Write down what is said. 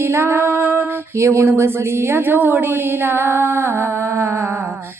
येऊन बसली या जोडीला.